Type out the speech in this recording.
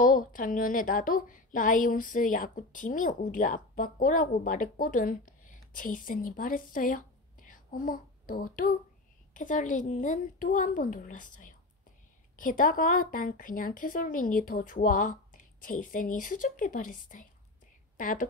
작년에 나도 라이온스 야구팀이 우리 아빠 거라고 말했거든. 제이슨이 말했어요. 어머, 너도? 캐서린은 또 한 번 놀랐어요. 게다가 난 그냥 캐서린이 더 좋아. 제이슨이 수줍게 말했어요. 나도.